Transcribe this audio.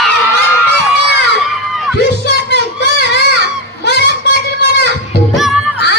म्हणताय ना, खिशात नाही दारा, मरत पाटील म्हणा.